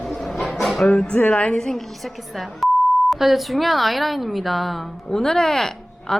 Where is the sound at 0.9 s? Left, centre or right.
Centre.